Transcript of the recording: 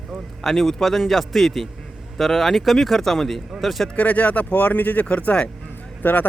आणि उत्पादन जास्त येते तर आणि कमी खर्चामध्ये. तर शेतकऱ्याच्या आता फवारणीचे जे खर्च आहे, तर आता.